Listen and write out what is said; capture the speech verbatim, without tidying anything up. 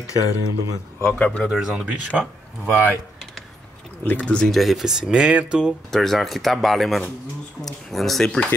Caramba, mano. Ó o carburadorzão do bicho, ó. Vai. Líquidozinho de arrefecimento. O motorzão aqui tá bala, hein, mano. Eu não sei porque.